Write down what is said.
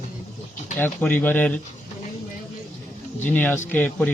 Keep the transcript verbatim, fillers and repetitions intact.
এক পরিবারের যিনি আজকে।